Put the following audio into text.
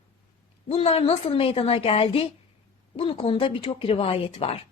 Bunlar nasıl meydana geldi? Bunu konuda birçok rivayet var.